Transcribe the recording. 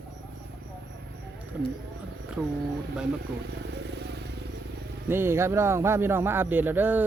ต้นมะกรูดใบมะกรูด นี่ครับพี่น้องพาพี่น้องมาอัปเดตแล้วเด้